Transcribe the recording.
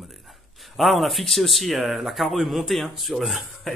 Ah, on a fixé aussi, la carreau est montée, hein, sur le...